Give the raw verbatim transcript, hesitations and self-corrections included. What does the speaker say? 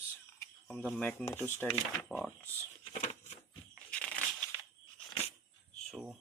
From the magnetostatic parts. So.